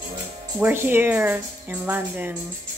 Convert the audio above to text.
We're here in London.